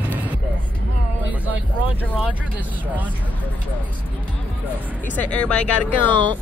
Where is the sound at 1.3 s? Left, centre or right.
Right.